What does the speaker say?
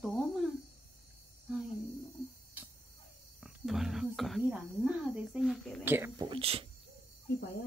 Toma. Ay, no. No se mira nada de seño que ven. Qué puchi. Y para allá.